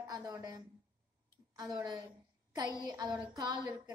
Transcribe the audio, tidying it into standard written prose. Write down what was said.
அதோட கை, அதோட கால் இருக்கிற.